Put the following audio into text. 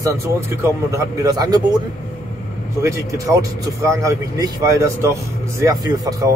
Dann zu uns gekommen und hat mir das angeboten. So richtig getraut zu fragen habe ich mich nicht, weil das doch sehr viel Vertrauen